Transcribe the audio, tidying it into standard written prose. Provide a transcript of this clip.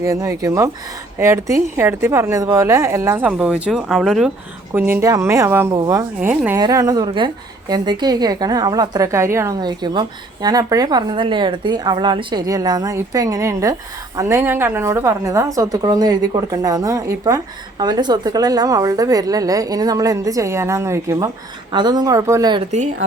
എന്ന് ചോദിക്കുമ്പം ഏടത്തി പറഞ്ഞതുപോലെ എല്ലാം സംഭവിച്ചു. അവളൊരു കുഞ്ഞിന്റെ അമ്മയാവാൻ പോവുക. നേരാണ് ദുർഗ, എന്തൊക്കെയായി കേൾക്കണേ, അവൾ അത്രക്കാരിയാണോന്ന് ചോദിക്കുമ്പം ഞാൻ അപ്പോഴേ പറഞ്ഞതല്ലേ ഏടത്തി അവളാൾ ശരിയല്ലാന്ന്. ഇപ്പം എങ്ങനെയുണ്ട്? അന്നേ ഞാൻ കണ്ണനോട് പറഞ്ഞതാ സ്വത്തുക്കളൊന്നും എഴുതി കൊടുക്കണ്ടെന്ന്. ഇപ്പം അവന്റെ സ്വത്തുക്കളെല്ലാം അവളുടെ പേരിലല്ലേ, ഇനി നമ്മൾ എന്ത് ചെയ്യാനാന്ന് ചോദിക്കുമ്പം അതൊന്നും കുഴപ്പമില്ല ഏടത്തി.